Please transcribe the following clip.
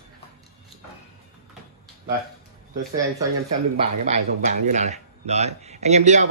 Đây, tôi sẽ cho anh em xem lưng bài, cái bài rồng vàng như nào này. Đấy, anh em đeo.